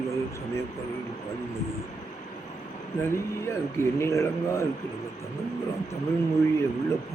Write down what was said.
சமயக்காரர்கள் பாடினது நிறைய இருக்குது, எண்ணிலடங்காக இருக்குது. நம்ம தமிழ் மொழியை உள்ளே.